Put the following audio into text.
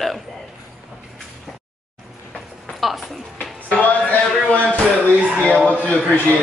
Awesome. I want everyone to at least be able to appreciate.